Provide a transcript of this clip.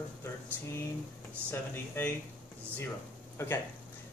13, 78, 0. Okay.